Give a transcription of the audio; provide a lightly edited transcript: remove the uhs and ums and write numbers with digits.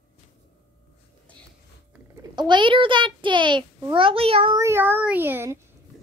Later that day, Really Arian.